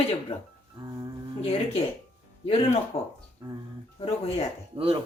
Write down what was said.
버려. 이게 이렇게 열어놓고 그러고 해야 돼.